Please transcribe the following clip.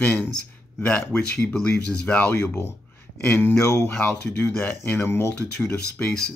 That which he believes is valuable and know how to do that in a multitude of spaces.